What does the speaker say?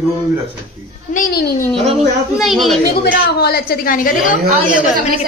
Room में भी रख सकती है। नहीं नहीं नहीं नहीं नहीं नहीं नहीं नहीं, मेरे को मेरा हॉल अच्छा दिखाने का। देखो।